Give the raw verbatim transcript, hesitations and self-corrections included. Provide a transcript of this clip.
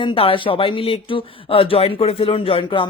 তারা সবাই মিলে একটু জয়েন করে ফেলুন, জয়েন করে।